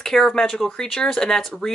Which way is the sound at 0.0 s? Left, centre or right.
Centre.